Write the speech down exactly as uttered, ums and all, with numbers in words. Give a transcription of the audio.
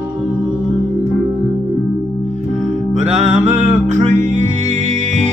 But I'm a creep.